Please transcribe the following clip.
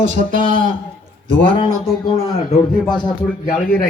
છતાં ધુવારણ હતું, પણ ઢોળફી ભાષા થોડીક જાળવી રાખી.